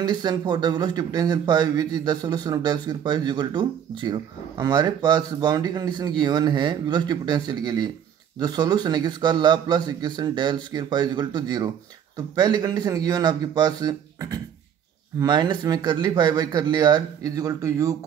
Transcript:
Condition for the velocity potential phi which is the solution of del square phi is equal to 0। हमारे पास boundary condition given है velocity potential के लिए, जो solution है किसका, Laplace equation del square phi is equal to 0। तो पहली condition given आपके पास माइनस में curly phi by curly r is equal to u।